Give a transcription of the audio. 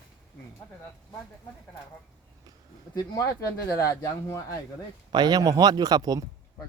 มาแต่ตลาดครับ สิมาเป็นตลาดยางหัวไอ้ก็เลย ไปยังบ่ฮอดอยู่ครับผม